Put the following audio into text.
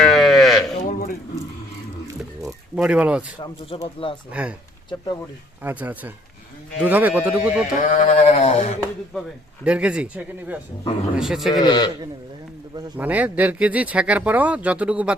Double body. Body ভালো আছে। চামচোচা পাতলা আছে। হ্যাঁ। চ্যাপ্টা বডি। আচ্ছা আচ্ছা, দুধ হবে কতটুকু মতো? 1.5 কেজি দুধ পাবে। 1.5 কেজি? ছেঁকে নিবে আসে। সে ছেঁকে নেবে। ছেঁকে নেবে, দেখেন দুপাশে। মানে 1.5 কেজি ছেঁকার পরেও যতটুকু।